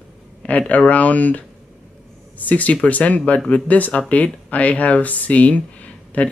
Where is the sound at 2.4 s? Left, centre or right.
Left.